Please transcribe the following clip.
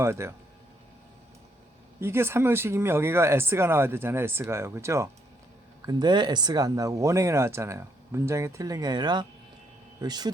나와야 돼요? 이게 3형식이면 여기가 S가 나와야 되잖아요. S가요. 그죠? 근데 S가 안 나오고 원형이 나왔잖아요. 문장이 틀린 게 아니라 should.